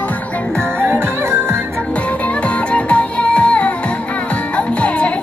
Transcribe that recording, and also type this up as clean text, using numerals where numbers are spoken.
난 너에게 훌쩍 데려다줄 거야.